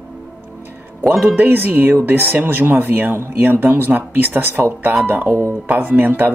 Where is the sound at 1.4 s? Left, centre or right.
Right.